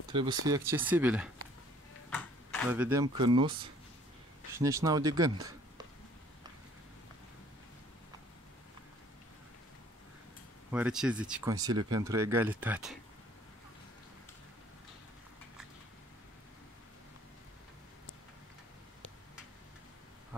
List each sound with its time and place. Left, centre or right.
0.1 s speech: centre
4.6 s speech: centre
10.7 s speech: centre